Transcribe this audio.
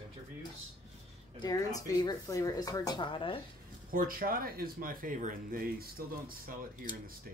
Interviews. Darren's favorite flavor is horchata. Horchata is my favorite, and they still don't sell it here in the States.